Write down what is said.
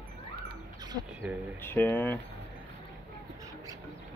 6।